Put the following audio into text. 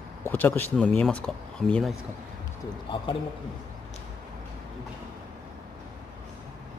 固着してるの見えますか？あ、見えないですか？ちょっと明かりも。